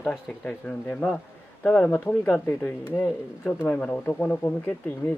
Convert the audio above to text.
出してきたりするんで、まあだからまあトミカっていうとね、ちょっと前まで男の子向けってイメージ。